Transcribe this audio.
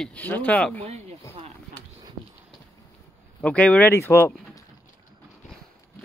Shut up. Okay, we're ready, Swap.